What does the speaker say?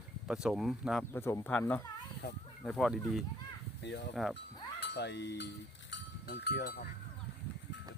ผสมนะครับผสมพันธุ์เนาะ ครับ ให้พ่อดี เดี๋ยว ๆนะครับ ใส่ น้ำเชื้อครับ.